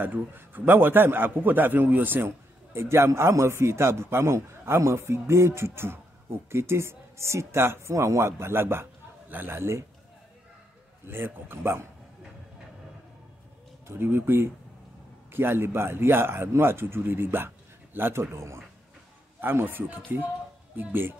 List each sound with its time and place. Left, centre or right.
0.0 s a man's voice: right
2.2 s a man's voice: right
7.9 s a man's voice: right
11.1 s a man's voice: right
13.8 s a man's voice: right
19.4 s a man's voice: right